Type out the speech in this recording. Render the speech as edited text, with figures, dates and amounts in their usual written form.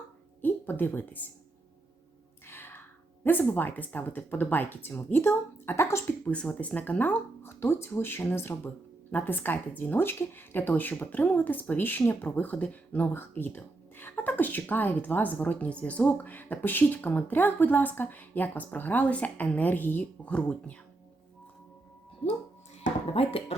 І подивитись. Не забувайте ставити вподобайки цьому відео, а також підписуватись на канал, хто цього ще не зробив. Натискайте дзвіночки для того, щоб отримувати сповіщення про виходи нових відео. А також чекаю від вас зворотній зв'язок. Напишіть в коментарях, будь ласка, як у вас програлися енергії грудня. Ну, давайте.